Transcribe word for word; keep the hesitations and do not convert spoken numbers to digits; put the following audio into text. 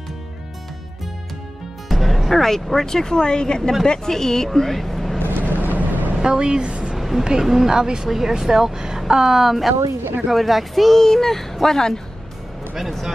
All right, we're at Chick-fil-A getting a bit to eat. Ellie's and Peyton obviously here still. Um, Ellie's getting her COVID vaccine. What, hun? We've been inside.